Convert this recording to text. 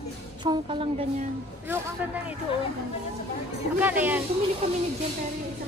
Chong ka lang ganyan. Look, ang ganda nito oh. Magkano yan? Bumili kami ni Jen pero yung isang